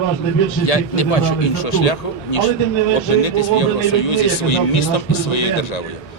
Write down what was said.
Я не бачу іншого шляху, ніж опинитись в Євросоюзі своїм містом і своєю державою.